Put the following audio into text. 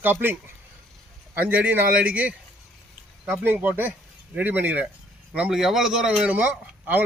Coupling 5 அடி 4 அடிக்கு coupling போட்டு ரெடி பண்ணிக்கிறேன். நம்மளுக்கு எவ்வளோ தூரம் வேணுமோ அவ்வளோ.